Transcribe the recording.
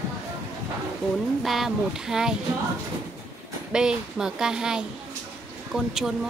4312 B MK2 Control.